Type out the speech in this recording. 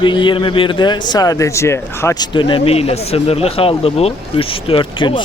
2021'de sadece hac dönemiyle sınırlı kaldı bu. 3-4 gün.